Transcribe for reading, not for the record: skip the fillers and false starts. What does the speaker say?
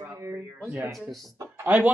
Yeah, I want.